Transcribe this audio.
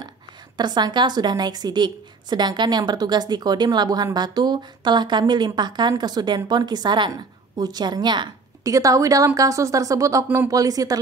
Tersangka sudah naik sidik, sedangkan yang bertugas di Kodim Labuhan Batu telah kami limpahkan ke Sudinpon Kisaran, ujarnya. Diketahui dalam kasus tersebut oknum polisi.